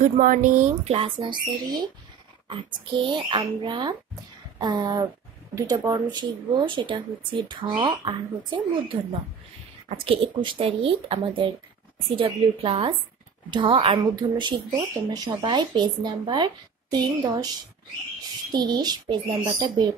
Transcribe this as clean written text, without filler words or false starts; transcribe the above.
Good morning class nursery. আজকে আমরা দুইটা বর্ণ শিখব, সেটা হচ্ছে ঢ আর হচ্ছে মূর্ধন্য। আজকে 21 তারিখ আমাদের সিডব্লিউ ক্লাস, ঢ আর মূর্ধন্য শিখবো। তোমরা সবাই page number 3 10 30 page নাম্বারটা বের।